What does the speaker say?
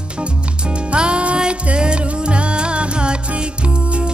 Hai teruna hatiku.